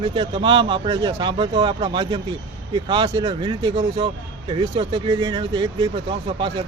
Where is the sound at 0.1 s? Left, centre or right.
Right.